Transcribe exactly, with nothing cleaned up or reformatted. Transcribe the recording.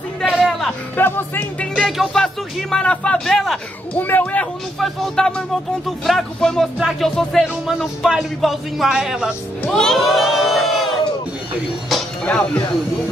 Cinderela, pra você entender que eu faço rima na favela. O meu erro não foi voltar, meu irmão ponto fraco, foi mostrar que eu sou ser humano falho igualzinho a elas. Oh!